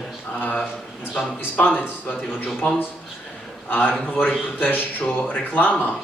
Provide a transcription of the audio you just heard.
Іспанець, звати його Джо Понс. Він говорить про те, що реклама.